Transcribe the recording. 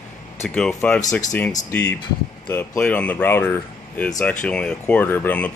To go 5/16 deep. The plate on the router is actually only a quarter, but I'm going to